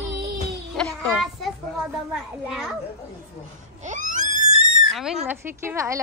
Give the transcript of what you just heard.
احكوا. آسف وهذا مقلب. عملنا فيكي مقلب.